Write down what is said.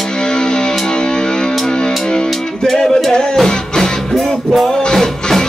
Day by day, good boy.